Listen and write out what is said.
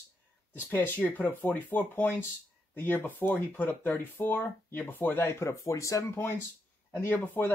This past year, he put up 44 points. The year before, he put up 34. The year before that, he put up 47 points. And the year before that,